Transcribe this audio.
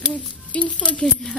Donc une fois qu'elle